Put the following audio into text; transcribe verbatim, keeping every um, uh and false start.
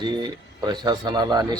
जी प्रशासनाला आणि.